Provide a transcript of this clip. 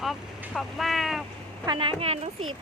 เพราะว่าพนักงานตั้ง